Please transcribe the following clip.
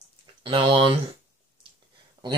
Now on, I'm